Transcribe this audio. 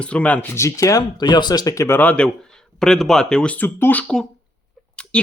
Інструмент GTM, то я все ж таки би радив придбати ось цю тушку. І